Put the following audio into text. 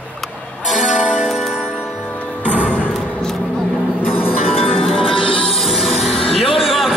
夜は。